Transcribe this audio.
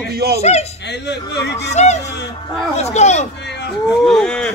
Hey, look, he getting his, Let's go. Yeah.